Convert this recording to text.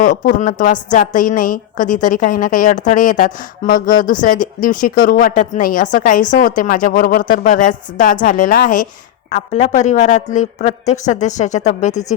पूर्णत्वास जातही नाही. कधीतरी काही ना काही अडथळे येतात, मग दुसऱ्या दिवशी करू वाटत नाही, असं काहीसं होते माझ्याबरोबर तर बऱ्याचदा झालेलं आहे. आपल्या परिवारातली प्रत्येक सदस्याच्या तब्येतीची.